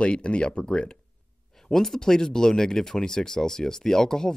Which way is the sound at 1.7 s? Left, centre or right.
Centre.